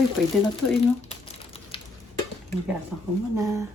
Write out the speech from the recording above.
Uy, pwede na to eh, no? Hugasan ko muna.